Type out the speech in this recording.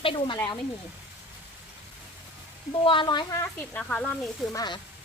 ไปดูมาแล้วไม่มี บัว150นะคะ รอบนี้ซื้อมา